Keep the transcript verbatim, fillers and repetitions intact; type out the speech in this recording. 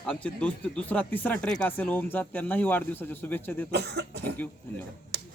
आमचे दोस्त दुसरा तिसरा ट्रेक असेल ओमचा, त्यांनाही वाढदिवसाच्या शुभेच्छा देतो. Thank you, धन्यवाद.